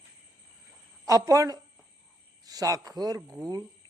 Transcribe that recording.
आपण साखर, गूळ.